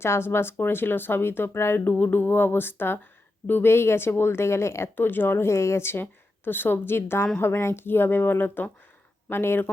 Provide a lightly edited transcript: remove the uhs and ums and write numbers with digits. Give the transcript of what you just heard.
চাষবাস করেছিল সবই তো প্রায় ডুবো ডুবো অবস্থা, ডুবেই গেছে বলতে গেলে, এত জল হয়ে গেছে। তো সবজির দাম হবে না কী হবে বলো তো? মানে এরকম।